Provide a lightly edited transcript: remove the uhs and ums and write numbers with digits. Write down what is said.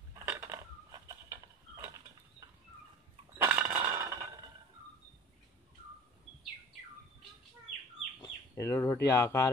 එළවලු රොටි ආකාරය.